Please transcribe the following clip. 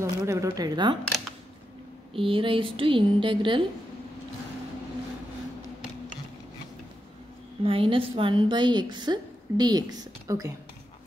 ഒന്നുകൂടെ ഇവിടോട്ട് എഴുതാം. E raise to integral minus 1 by x dx. Okay.